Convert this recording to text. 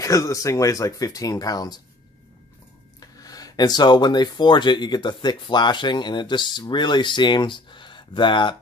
Because this thing weighs like 15 pounds. And so when they forge it, you get the thick flashing, and it just really seems that